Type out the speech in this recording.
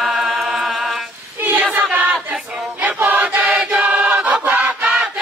Yesu ka Teso, epote jo kokwa ka.